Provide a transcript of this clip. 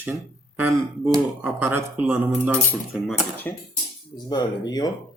Hem bu aparat kullanımından kurtulmak için biz böyle bir yol.